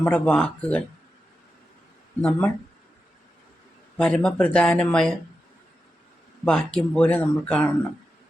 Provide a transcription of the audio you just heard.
നമ്മുടെ വാക്കുകൾ നമ്മൾ പരമപ്രധാനമായ വാക്യം പോലെ നമ്മൾ കാണണം.